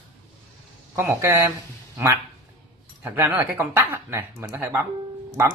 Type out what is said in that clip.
Có một cái mạch, thật ra nó là cái công tắc nè, mình có thể bấm.